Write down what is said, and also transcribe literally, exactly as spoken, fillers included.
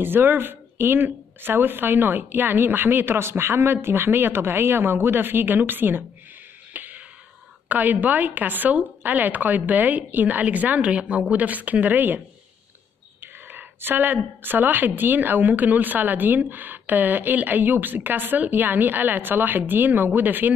Reserve in South Sinai، يعني محمية راس محمد، دي محمية طبيعية موجودة في جنوب سيناء. قايتباي Castle، قلعة قايتباي، in Alexandria، موجودة في اسكندرية. صلاح الدين أو ممكن نقول سالادين آه الأيوب Castle، يعني قلعة صلاح الدين موجودة فين؟